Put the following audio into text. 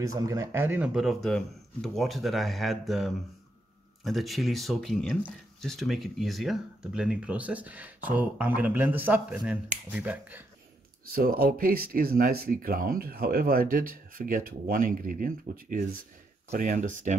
Is I'm going to add in a bit of the water that I had the chili soaking in, just to make it easier, the blending process. So I'm going to blend this up and then I'll be back. So our paste is nicely ground. However, I did forget one ingredient, which is coriander stem.